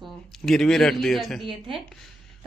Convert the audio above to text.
गिरवी रख दिए थे।